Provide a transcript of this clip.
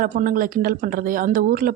பொண்ணுங்களை கிண்டல் பண்ணுறது, அந்த ஊரில்.